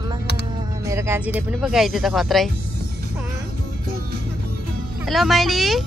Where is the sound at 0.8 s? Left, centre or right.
Centre.